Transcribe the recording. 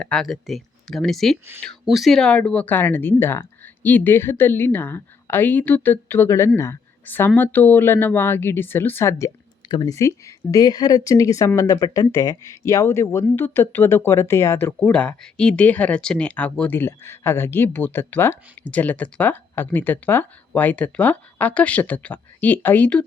ಆಗತ್ತೆ. ಗಮನಿಸಿ, ಉಸಿರಾಡುವ ಕಾರಣದಿಂದ ಈ ದೇಹದಲ್ಲಿನ 5 ತತ್ವಗಳನ್ನು ಸಮತೋಲನವಾಗಿಡಿಸಲು ಸಾಧ್ಯ. ಗಮನಿಸಿ, ದೇಹ ರಚನೆಗೆ ಸಂಬಂಧಪಟ್ಟಂತೆ ಯಾವುದೇ ಒಂದು ತತ್ವದ ಕೊರತೆಯಾದರೂ ಕೂಡ ಈ ದೇಹ ರಚನೆ ಆಗೋದಿಲ್ಲ. ಹಾಗಾಗಿ ಭೂತತ್ವ, ಜಲತತ್ವ, ಅಗ್ನಿತತ್ವ, ವಾಯುತತ್ವ, ಆಕಾಶತತ್ವ ಈ 5.